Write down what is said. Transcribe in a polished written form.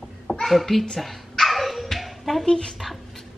For pizza. Daddy, stop.